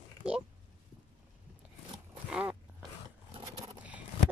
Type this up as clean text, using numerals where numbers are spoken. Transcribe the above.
Yeah.